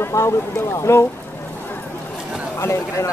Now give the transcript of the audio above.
Hello?